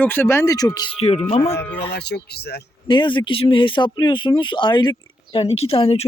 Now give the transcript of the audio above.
Yoksa ben de çok istiyorum ama Ha, buralar çok güzel. Ne yazık ki şimdi hesaplıyorsunuz aylık, yani iki tane.